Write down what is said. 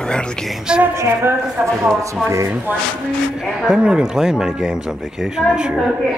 Around to the game section. Take a look at some games. I haven't really been playing many games on vacation this year.